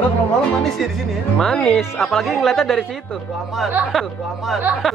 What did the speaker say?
Kalau malam manis ya di sini ya. Manis, apalagi ngeliatnya dari situ. Aman, aman.